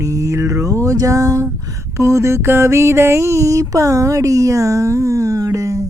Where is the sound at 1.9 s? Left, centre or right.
Right.